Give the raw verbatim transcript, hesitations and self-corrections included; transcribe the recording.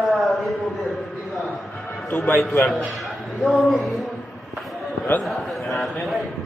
two by twelve. Yun, tingnan natin.